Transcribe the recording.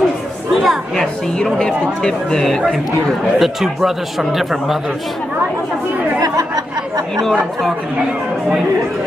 Yeah, see, you don't have to tip the computer. The two brothers from different mothers. You know what I'm talking about, boy.